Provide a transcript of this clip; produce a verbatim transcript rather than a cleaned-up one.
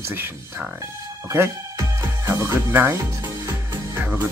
Transition time. Okay? Have a good night. Have a good